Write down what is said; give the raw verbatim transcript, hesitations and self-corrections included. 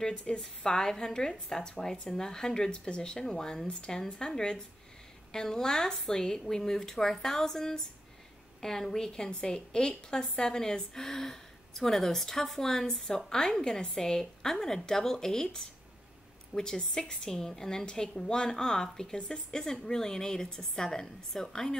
Is five hundreds. That's why it's in the hundreds position, ones, tens, hundreds. And lastly, we move to our thousands, and we can say eight plus seven is, it's one of those tough ones. So I'm gonna say, I'm gonna double eight, which is sixteen, and then take one off because this isn't really an eight, it's a seven. So I know